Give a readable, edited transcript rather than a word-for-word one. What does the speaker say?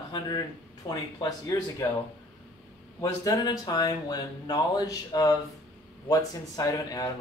120 plus years ago was done in a time when knowledge of what's inside of an atom.